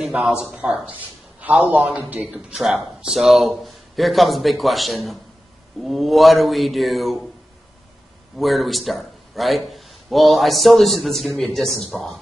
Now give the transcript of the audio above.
Miles apart. How long did Jacob travel? So here comes the big question. What do we do? Where do we start, right? Well, I still this is going to be a distance problem.